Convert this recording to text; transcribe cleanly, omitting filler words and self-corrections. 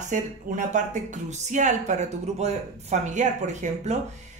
Ser una parte crucial para tu grupo familiar, por ejemplo.